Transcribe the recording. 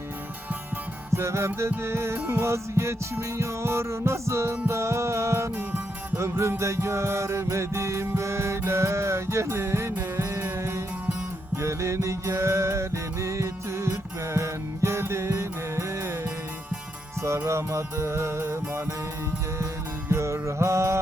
Sevem dedim vazgeçmiyor nazından. Ömrümde görmedim böyle gelini. Gelini gelini Türkmen gelini. Saramadım hani gel gör.